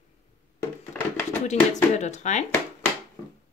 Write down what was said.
Ich tue den jetzt wieder dort rein.